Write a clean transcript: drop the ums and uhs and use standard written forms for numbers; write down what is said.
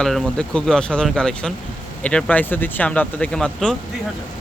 কালারের মধ্যে খুবই অসাধারণ কালেকশন। এটার প্রাইসও দিচ্ছি আমরা আপনাদেরকে মাত্র 2000।